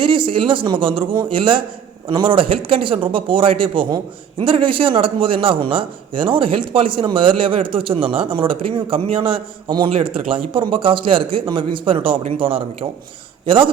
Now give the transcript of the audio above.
Serious illness நமக்கு வந்திருக்கும், இல்லை நம்மளோட ஹெல்த் கண்டிஷன் ரொம்ப போராயிட்டே போகும். இந்த ரெண்டு விஷயம் நடக்கும்போது என்ன ஆகும்னா, எதனா ஒரு ஹெல்த் பாலிசி நம்ம ஏர்லியாகவே எடுத்து வச்சிருந்தோம்னா நம்மளோட ப்ரீமியம் கம்மியான அமௌண்ட்டில் எடுத்துருக்கலாம். இப்போ ரொம்ப காஸ்ட்லியாக இருக்குது, நம்ம மிஸ் பண்ணிட்டோம் அப்படின்னு தோண ஆரம்பிக்கும். ஏதாவது.